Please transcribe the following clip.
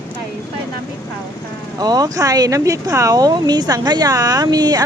ไข่ไส้น้ำพริกเผาค่ะ อ๋อไข่น้ำพริกเผา มีสังขยา มี